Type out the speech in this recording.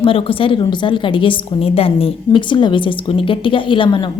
మరొకసారి 2 సార్లు కడిగేసుకుని దాన్ని మిక్సీలో వేసేసుకుని గట్టిగా ఇలా మనం